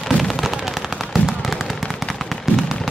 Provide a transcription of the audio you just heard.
(no speech)